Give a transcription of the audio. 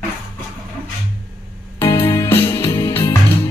(no speech)